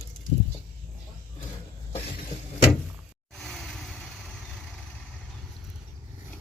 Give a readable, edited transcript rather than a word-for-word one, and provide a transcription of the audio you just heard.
(no speech)